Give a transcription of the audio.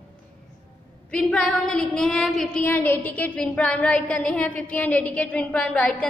Twin prime हमने लिखने हैं 50 एंड 80 के twin prime right करने हैं। 50 एंड 80 के twin prime right.